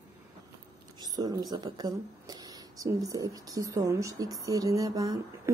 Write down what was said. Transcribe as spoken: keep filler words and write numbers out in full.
Şu sorumuza bakalım. Şimdi bize f ikiyi sormuş. X yerine ben